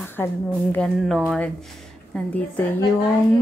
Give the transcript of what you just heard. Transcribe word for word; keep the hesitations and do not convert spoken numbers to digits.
Lakad mong ganon. Nandito yung